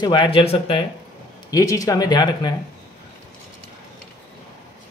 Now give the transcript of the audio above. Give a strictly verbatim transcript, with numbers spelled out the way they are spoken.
से वायर जल सकता है, ये चीज़ का हमें ध्यान रखना है।